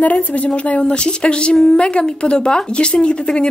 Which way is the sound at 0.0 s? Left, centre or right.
Left.